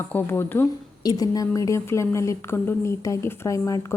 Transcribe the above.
ಹಾಕೋಬೋದು. ಇದನ್ನು ಮೀಡಿಯಮ್ ಫ್ಲೇಮ್ನಲ್ಲಿ ಇಟ್ಕೊಂಡು ನೀಟಾಗಿ ಫ್ರೈ ಮಾಡ್ಕೊ.